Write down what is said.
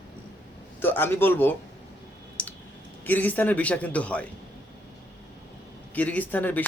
তো আমি বলবো কিরগিজস্তানের ভিসা কিন্তু হয়, কিরগিজস্তানের।